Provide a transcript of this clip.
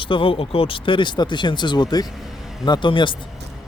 Kosztował około 400 tysięcy złotych, natomiast